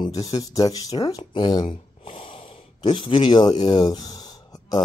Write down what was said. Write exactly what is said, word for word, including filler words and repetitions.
This is Dexter, and this video is